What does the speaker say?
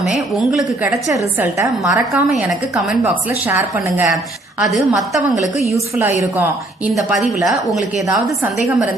உங்களுக்கு கிடைச்ச ரிசல்ட்டை மறக்காம எனக்கு கமெண்ட் பாக்ஸ்ல ஷேர் பண்ணுங்க. அது மத்தவங்களுக்கு யூஸ்ஃபுல்லா இருக்கும். இந்த பதிவுல உங்களுக்கு ஏதாவது சந்தேகம் இருந்தா